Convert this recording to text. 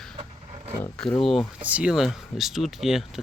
Так, крило ціле, ось тут є.